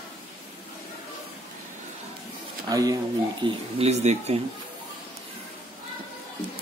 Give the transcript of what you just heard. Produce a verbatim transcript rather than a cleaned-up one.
आइए हम इनकी इंग्लिश देखते हैं।